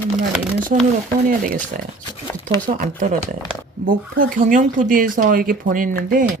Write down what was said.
한 마리는 손으로 꺼내야 되겠어요. 붙어서 안 떨어져요. 목포 경영푸드에서 이렇게 보냈는데.